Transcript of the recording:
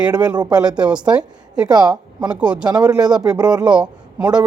7,000 రూపాయలు అయితే వస్తాయి. ఇక మనకు జనవరి లేదా ఫిబ్రవరిలో మూడో